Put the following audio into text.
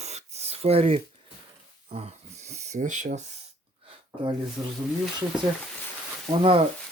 В сфері. А, це зараз далі зрозумів, що це. Вона.